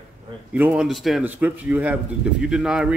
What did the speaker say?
You don't understand the scripture you have. If you deny.